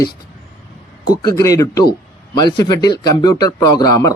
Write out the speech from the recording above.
Cook grade 2, മത്സ്യഫെഡിൽ computer programmer.